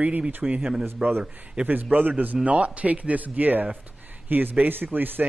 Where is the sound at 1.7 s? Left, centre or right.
Right.